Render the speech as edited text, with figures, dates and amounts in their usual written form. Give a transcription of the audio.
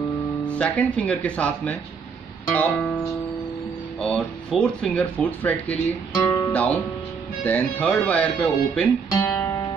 Second finger के साथ में अप और fourth finger fourth freight के लिए down, then third wire पे ओपन।